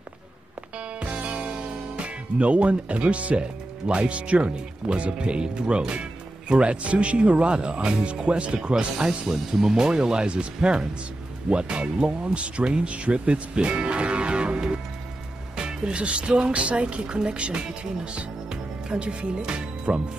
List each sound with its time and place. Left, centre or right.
0.7 s music: right
2.0 s speech: right
9.3 s speech: centre; by 20.0 s right